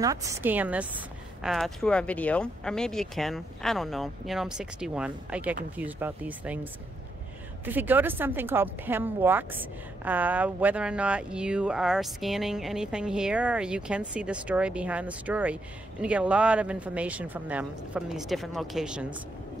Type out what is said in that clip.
Not scan this through our video, or maybe you can. I don't know. You know, I'm 61. I get confused about these things. If you go to something called PEMWalks, whether or not you are scanning anything here, you can see the story behind the story. And you get a lot of information from them, from these different locations.